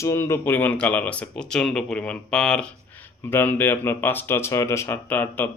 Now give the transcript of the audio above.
প্রচণ্ড পরিমাণ কালার আছে, প্রচণ্ড পরিমাণ। পার ব্র্যান্ডে আপনার 5টা, 6টা, 7টা, 8টা,